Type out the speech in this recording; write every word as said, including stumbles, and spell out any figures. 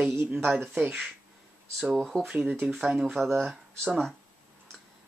Be eaten by the fish. So hopefully they do fine over the summer.